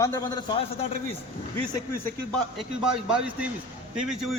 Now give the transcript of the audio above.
15, 15, 16, 17, 18, 20, 20, 21, 21, 21, 22, 22, 23, 23, 24.